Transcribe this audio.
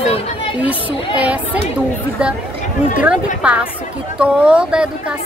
Isso é, sem dúvida, um grande passo que toda a educação.